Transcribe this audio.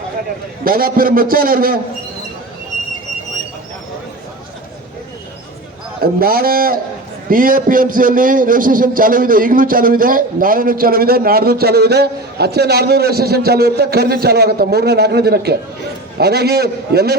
ದಾದಾಪೀರ್ ಮುಚ್ಚಾಲವ್ರಿಗೆ. ನಾಳೆ TAPMC ಯಲ್ಲಿ registration ಚಾಲು ಇದೆ, ಈಗಲೂ ಚಾಲು ಇದೆ, ನಾಳೆನೂ ಚಾಲು ಇದೆ, ನಾಡ್ದು ಚಾಲು ಇದೆ, ಅಚ್ಚೆ ನಾಡ್ದು ರಿಜಿಸ್ಟ್ರೇಷನ್ ಚಾಲು ಇರುತ್ತೆ, ಖರೀದಿ ಚಾಲು ಆಗುತ್ತೆ ಮೂರನೇ ನಾಲ್ಕನೇ ದಿನಕ್ಕೆ. ಹಾಗಾಗಿ ಎಲ್ಲರೂ.